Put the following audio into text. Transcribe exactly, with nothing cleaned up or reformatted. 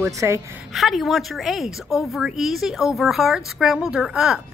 Would say, how do you want your eggs? Over easy, over hard, scrambled, or up?